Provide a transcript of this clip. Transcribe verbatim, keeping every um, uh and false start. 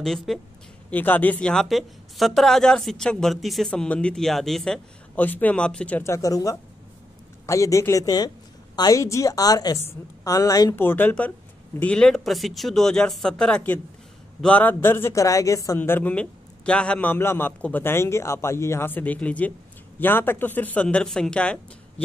आदेश पे। एक आदेश यहाँ पे सत्रह हजार शिक्षक भर्ती से संबंधित ये आदेश है और इस पे हम आपसे चर्चा करूंगा। आइए देख लेते हैं। आई जी R S online portal पर डीएलएड प्रशिक्षु दो हज़ार सत्रह के द्वारा दर्ज कराए गए संदर्भ में क्या है मामला, हम आपको बताएंगे। आप आइए यहाँ से देख लीजिए। यहाँ तक तो सिर्फ संदर्भ संख्या है।